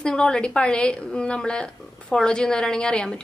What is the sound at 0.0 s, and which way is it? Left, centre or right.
A woman's voice, centre.